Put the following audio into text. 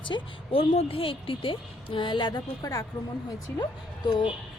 ওর মধ্যে একটিতে লেদা পোকার আক্রমণ হয়েছিল। তো।